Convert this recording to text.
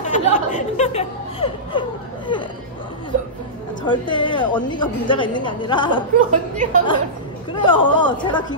절대 언니가 문제가 있는 게 아니라 그 언니가 그래요. 제가 귀.